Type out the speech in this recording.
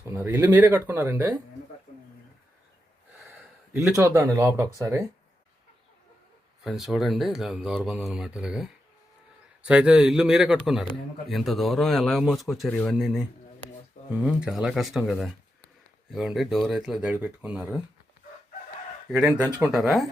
ఇల్లు మీరే కట్టుకున్నారండి? ఇల్లు చూద్దామండి లోపల ఒకసారి. ఫ్రెండ్స్ చూడండి, ఇలా దూరబంధం అనమాట ఇలాగా. సో అయితే ఇల్లు మీరే కట్టుకున్నారు. ఇంత దూరం ఎలా మోసుకొచ్చారు ఇవన్నీ? చాలా కష్టం కదా. ఇదిగోండి డోర్ అయితే దడి పెట్టుకున్నారు. ఇక్కడ ఏం దంచుకుంటారా?